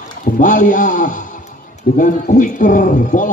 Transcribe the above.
Kembali dengan quicker bola.